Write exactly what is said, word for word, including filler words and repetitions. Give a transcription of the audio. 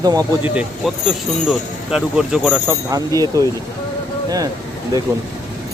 একদম অপোজিটে কত সুন্দর কারুকার্য করা, সব ধান দিয়ে তৈরি। হ্যাঁ, দেখুন।